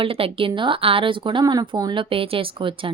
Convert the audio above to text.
తగ్గిందో ఆ రోజు కూడా మనం ఫోన్లో పే చేసుకోవచ్చు.